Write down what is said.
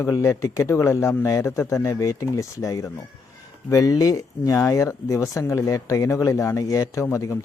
ടിക്കറ്റുകളെല്ലാം നേരത്തെ തന്നെ വെയിറ്റിംഗ് ലിസ്റ്റിലായിരുന്നു. വെള്ളി, ഞായർ ദിവസങ്ങളിലെ ട്രെയിനുകളിലാണ് ഏറ്റവുമധികം.